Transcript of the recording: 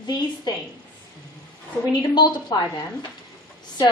These things. So we need to multiply them. So